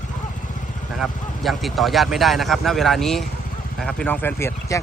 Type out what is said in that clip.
นะครับ ยังติดต่อญาติไม่ได้นะครับณเวลานี้นะครับ พี่น้องแฟนเพจแจ้ง